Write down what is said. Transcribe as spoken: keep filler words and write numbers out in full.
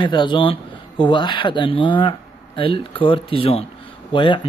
هو أحد أنواع الكورتيزون ويعمل.